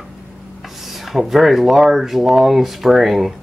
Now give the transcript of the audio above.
So very large, long spring.